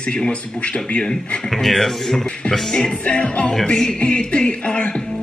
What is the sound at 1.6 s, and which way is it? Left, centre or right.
Speech, centre.